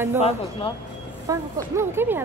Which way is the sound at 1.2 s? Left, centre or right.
Centre.